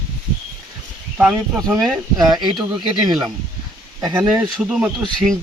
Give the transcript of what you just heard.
তো আমি প্রথমে এইটুকু কেটে নিলাম। এখানে শুধুমাত্র শিং।